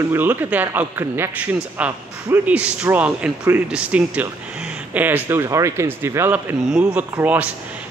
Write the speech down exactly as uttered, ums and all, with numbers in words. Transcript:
When we look at that, our connections are pretty strong and pretty distinctive as those hurricanes develop and move across.